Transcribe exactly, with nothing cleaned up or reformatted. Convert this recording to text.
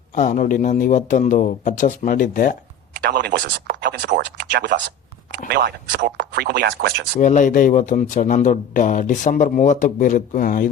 ಹಾಂ ನೋಡಿ, ನಾನು ಇವತ್ತೊಂದು ಪರ್ಚೇಸ್ ಮಾಡಿದ್ದೆ. Download invoices. Help and support. Chat with us. Mail item. Support. Frequently asked questions. ಇವೆಲ್ಲ ಇದೆ. ಇವತ್ತೊಂದು ಸ ನಂದು ಡ- ಡಿಸೆಂಬರ್ ಮೂವತ್ತಕ್ಕೆ ಬೀರುತ್ತೆ. ಇದು.